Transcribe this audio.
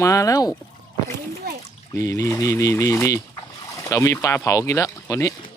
มาแล้ว ขอเล่นด้วย นี่นี่นี่นี่นี่นี่เรามีปลาเผากินแล้ววันนี้